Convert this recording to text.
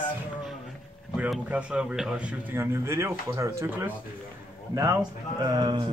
We are Bokassa, we are shooting a new video for Harry Tuklis. Now,